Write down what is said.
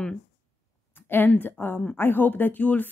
And I hope that you will